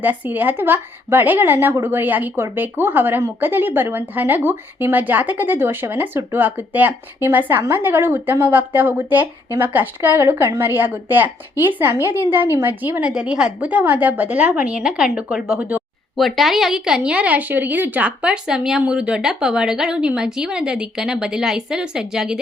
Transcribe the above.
ಸೀರೆ ಅಥವಾ ಬಳೆಗಳನ್ನು ಉಡುಗೊರೆಯಾಗಿ ಕೊಡಬೇಕು. ಅವರ ಮುಖದಲ್ಲಿ ಬರುವಂತಹ ನಗು ನಿಮ್ಮ ಜಾತಕದ ದೋಷವನ್ನು ಸುಟ್ಟು ಹಾಕುತ್ತೆ. ನಿಮ್ಮ ಸಂಬಂಧಗಳು ಉತ್ತಮವಾಗ್ತಾ ಹೋಗುತ್ತೆ. ನಿಮ್ಮ ಕಷ್ಟಗಳು ಕಣ್ಮರೆಯಾಗುತ್ತೆ. ಈ ಸಮಯದಿಂದ ನಿಮ್ಮ ಜೀವನದಲ್ಲಿ ಅದ್ಭುತವಾದ ಬದಲಾವಣೆಯನ್ನು ಕಂಡುಕೊಳ್ಳಬಹುದು. ಒಟ್ಟಾರೆಯಾಗಿ ಕನ್ಯಾ ರಾಶಿಯವರಿಗೆ ಇದು ಜಾಕ್ಪಾಟ್ ಸಮಯ. ಮೂರು ದೊಡ್ಡ ಪವಾಡಗಳು ನಿಮ್ಮ ಜೀವನದ ದಿಕ್ಕನ್ನು ಬದಲಾಯಿಸಲು ಸಜ್ಜಾಗಿದೆ.